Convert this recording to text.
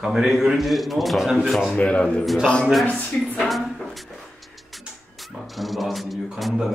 Kamerayı görünce ne oldu? Sen de Utandı herhalde biraz. Utandı. Gerçekten. Bak kanı da az geliyor. Kanı da.